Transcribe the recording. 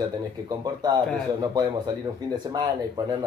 Tenés que comportarte, eso no podemos salir un fin de semana y ponernos.